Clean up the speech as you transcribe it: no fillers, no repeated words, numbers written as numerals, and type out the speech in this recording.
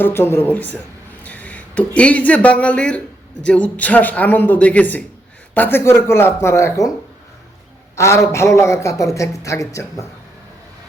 শরৎচন্দ্র বলেছে। তো এই যে বাঙালির যে উচ্ছ্বাস আনন্দ দেখেছি, তাতে করে করে আপনারা এখন আর ভালো লাগার কাতারে থাকিচ্ছেন না।